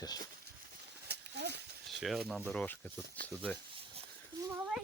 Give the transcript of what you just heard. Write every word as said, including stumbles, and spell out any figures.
Ще одна дорожка тут сюди.